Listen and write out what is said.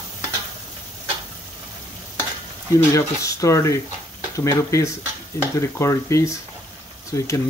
You know, you have to stir the tomato paste into the curry paste so you can